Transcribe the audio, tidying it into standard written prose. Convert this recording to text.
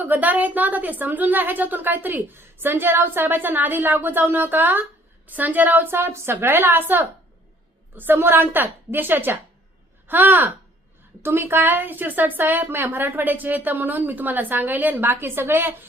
गद्दार आहेत ना, तर ते समजून जा ह्याच्यातून काहीतरी. संजय राऊत साहेबाच्या नादी लागू जाऊ नका. संजय राऊत साहेब सगळ्याला असं समोर आणतात देशाच्या. हा, तुम्ही काय शिरसाट साहेब, मराठवाड्याचे आहेत म्हणून मी तुम्हाला सांगायले आणि बाकी सगळे.